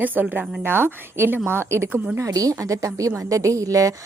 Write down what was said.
சொல்றாங்கன்னா, இல்லம்மா இதுக்கு முன்னாடி அந்த தம்பி வந்ததே இல்லை.